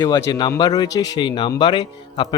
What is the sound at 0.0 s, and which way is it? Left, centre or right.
Speech, centre.